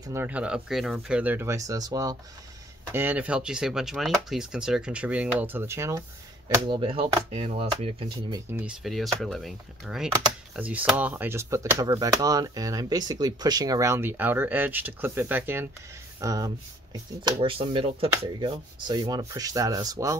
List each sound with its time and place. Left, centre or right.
0.0 s speech: centre
8.5 s speech: centre